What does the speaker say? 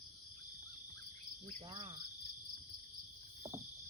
นี่จ้า